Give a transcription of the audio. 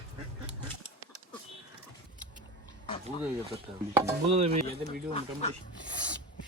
বুঝা যাবে। এদের ভিডিও মোটামুটি।